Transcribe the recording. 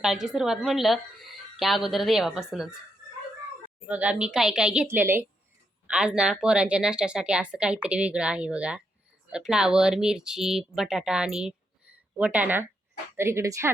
सकाळची सुरुवात म्हणलं की अगोदर देवापासूनच. बघा मी काय काय घेतलेलं आहे आज ना पोरांच्या नाश्त्यासाठी, असं काहीतरी वेगळं आहे बघा. तर फ्लावर, मिरची, बटाटा आणि वटाणा. तर इकडे छान.